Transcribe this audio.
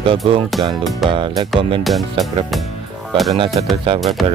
Gabung, jangan lupa like, komen, dan subscribe-nya, karena satu subscribe.